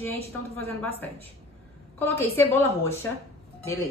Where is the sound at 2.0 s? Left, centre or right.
Centre.